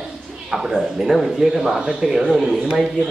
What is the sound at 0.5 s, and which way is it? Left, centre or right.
A man's voice, centre.